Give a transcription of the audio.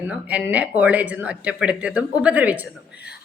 എന്നെ കോളേജിൽ നിന്ന് ഒറ്റപ്പെടുത്തിയതും ഉപദ്രവിച്ചതും.